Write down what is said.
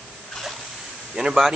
The underbody